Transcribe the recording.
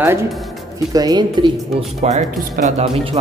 Fica entre os quartos para dar ventilação.